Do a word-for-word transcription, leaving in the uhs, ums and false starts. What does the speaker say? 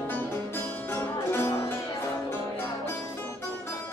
(no speech)